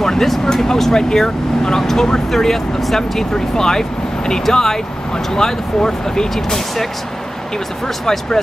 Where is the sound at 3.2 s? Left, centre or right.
Centre.